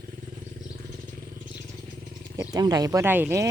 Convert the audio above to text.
เฮ็ดจังใดบ่ได้แล